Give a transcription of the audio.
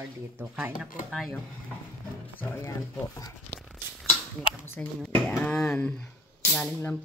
Dito. Kain na po tayo. So, ayan po. Kita ko sa inyo. Ayan. Galing lang.